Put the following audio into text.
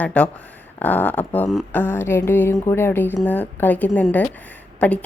കേട്ടോ. അപ്പം രണ്ടുപേരും കൂടെ അവിടെ ഇരുന്ന് കളിക്കുന്നുണ്ട്.